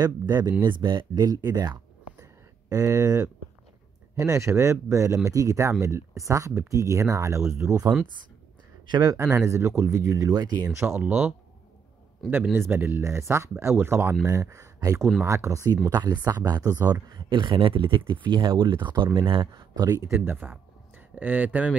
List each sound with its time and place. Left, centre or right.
0.0 s speech: right
0.7 s speech: right
2.7 s speech: right
7.9 s speech: centre
8.8 s speech: right
9.1 s speech: right
10.9 s speech: right
12.5 s speech: right
14.2 s speech: right
15.9 s speech: right
19.8 s speech: right
20.2 s speech: right